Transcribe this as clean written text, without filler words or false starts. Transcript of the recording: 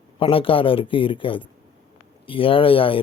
பணக்காரருக்கு இருக்காது. ஏழையாக.